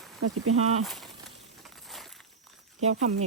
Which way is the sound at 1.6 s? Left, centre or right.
Centre.